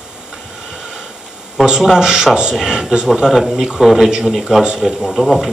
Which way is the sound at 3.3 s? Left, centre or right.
Centre.